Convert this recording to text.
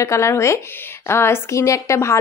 Colour হয়ে স্কিনে একটা ভালো।